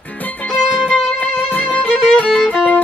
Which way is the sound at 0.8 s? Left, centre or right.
Left.